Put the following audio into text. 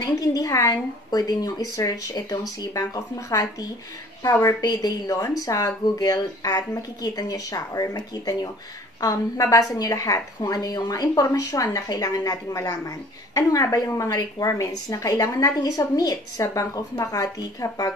Naintindihan, pwede niyong i-search itong si Bank of Makati Power Payday Loan sa Google at makikita niyo siya or makita niyo, mabasa niyo lahat kung ano yung mga impormasyon na kailangan nating malaman. Ano nga ba yung mga requirements na kailangan nating isubmit sa Bank of Makati kapag